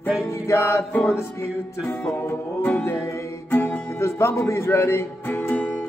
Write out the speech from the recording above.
Thank you, God, for this beautiful day. Get those bumblebees ready.